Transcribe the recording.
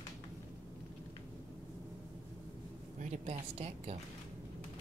Where did Bastet go?